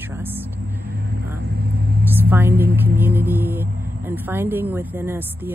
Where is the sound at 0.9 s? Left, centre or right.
Right.